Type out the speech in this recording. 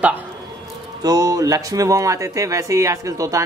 तो लक्ष्मी बम आते थे, वैसे ही आजकल तोता।